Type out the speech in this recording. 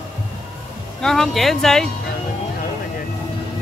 Ngon không chị MC?